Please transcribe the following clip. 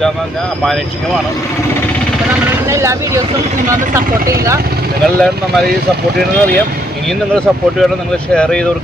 എന്ന് പറഞ്ഞാൽ അമാനുഷികമാണ്. അപ്പോൾ നമ്മളിടുന്ന എല്ലാ വീഡിയോസും നിങ്ങളൊന്ന് സപ്പോർട്ട് ചെയ്യുക. നിങ്ങളെല്ലാവരും നന്നായി സപ്പോർട്ട് ചെയ്യണമെന്ന് അറിയാം. ഇനിയും നിങ്ങൾ സപ്പോർട്ട് ചെയ്യണം, നിങ്ങൾ ഷെയർ ചെയ്ത് കൊടുക്കുക.